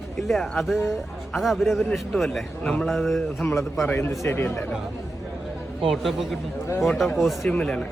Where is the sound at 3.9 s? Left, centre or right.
Left.